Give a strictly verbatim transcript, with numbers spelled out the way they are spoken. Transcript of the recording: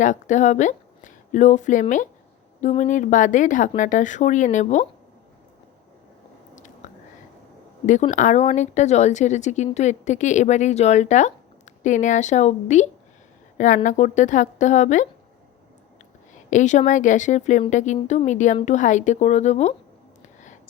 রাখতে হবে লো ফ্লেমে। দু মিনিট বাদে ঢাকনাটা সরিয়ে নেব। দেখুন, আরও অনেকটা জল ছেড়েছে কিন্তু এর থেকে। এবার এই জলটা টেনে আসা অবধি রান্না করতে থাকতে হবে। এই সময় গ্যাসের ফ্লেমটা কিন্তু মিডিয়াম টু হাইতে করে দেবো।